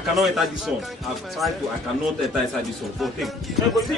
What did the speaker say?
Cannot enter this one. I've tried to, I cannot enter inside this one. But take. But you say.